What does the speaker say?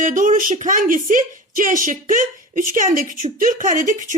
Doğru şık hangisi? C şıkkı. Üçgen de küçüktür, kare de küçüktür.